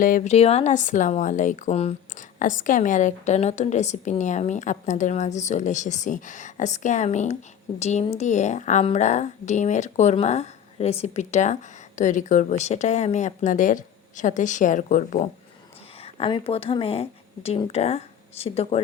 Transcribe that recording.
Hello everyone, আসসালামু আলাইকুম। আজকে আমি আর একটা নতুন রেসিপি নিয়ে আমি আপনাদের মাঝে চলে এসেছি। আজকে আমি ডিম দিয়ে আমরা ডিমের কোরমা রেসিপিটা তৈরি করব, সেটাই আমি আপনাদের সাথে শেয়ার করব। আমি প্রথমে ডিমটা সিদ্ধ করে।